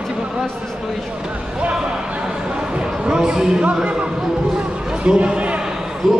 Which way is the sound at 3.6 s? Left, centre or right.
Right.